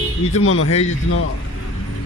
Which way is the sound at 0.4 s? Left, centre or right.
Left.